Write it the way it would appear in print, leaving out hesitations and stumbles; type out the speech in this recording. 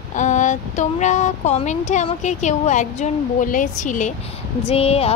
তোমরা কমেন্টে আমাকে কেউ একজন বলেছিলে যে।